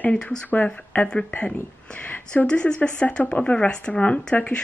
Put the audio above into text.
And it was worth every penny. So this is the setup of a restaurant, Turkish.